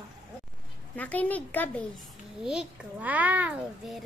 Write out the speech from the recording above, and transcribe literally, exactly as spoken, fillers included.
Nakinig ka, basic. Wow, very